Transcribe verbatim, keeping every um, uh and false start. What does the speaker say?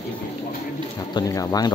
ครับตอนนี้ก็วาง